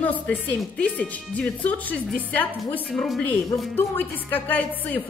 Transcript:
97 968 рублей. Вы вдумайтесь, какая цифра.